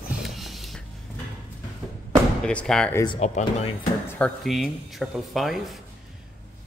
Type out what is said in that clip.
This car is up online for 13,555.